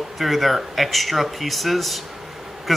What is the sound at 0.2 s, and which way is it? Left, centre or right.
Speech, centre.